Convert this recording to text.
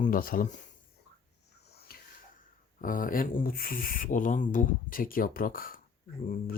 Bunu da atalım. En umutsuz olan bu tek yaprak.